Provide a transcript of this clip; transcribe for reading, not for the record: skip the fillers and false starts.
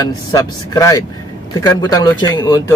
Subscribe. Tekan butang loceng untuk